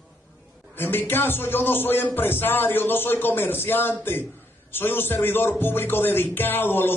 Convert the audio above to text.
En mi caso, yo no soy empresario, no soy comerciante, soy un servidor público dedicado a los